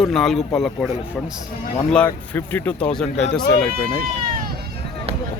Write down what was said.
నాలుగు పళ్ళ కోడలు ఫ్రెండ్స్, 1,52,000కి అయితే సేల్ అయిపోయినాయి.